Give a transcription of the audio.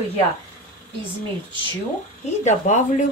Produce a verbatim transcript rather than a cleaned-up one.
Я измельчу и добавлю.